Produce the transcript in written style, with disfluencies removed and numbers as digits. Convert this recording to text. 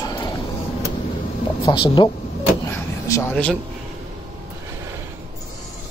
Not fastened up. The other side isn't.